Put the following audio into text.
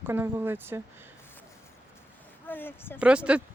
На вулиці. Просто.